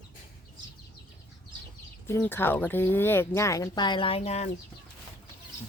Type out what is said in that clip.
กินข้าวก็แยกย้ายกันไปรายงาน